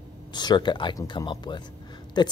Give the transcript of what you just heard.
circuit I can come up with.